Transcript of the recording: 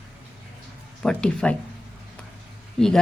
45. ಈಗ.